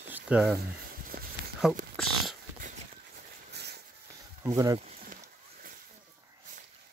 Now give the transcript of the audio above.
Just hoax. I'm gonna.